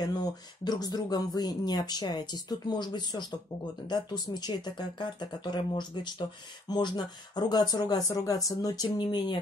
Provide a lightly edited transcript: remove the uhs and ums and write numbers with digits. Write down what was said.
Но друг с другом вы не общаетесь. Тут может быть все, что угодно, да. Туз мечей такая карта, которая может быть, что можно ругаться, ругаться, ругаться, но тем не менее.